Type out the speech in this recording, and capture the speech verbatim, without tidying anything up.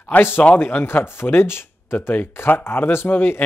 I saw the uncut footage that they cut out of this movie,